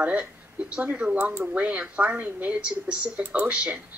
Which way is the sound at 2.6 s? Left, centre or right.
Centre.